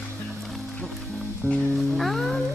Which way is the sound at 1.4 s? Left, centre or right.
Left.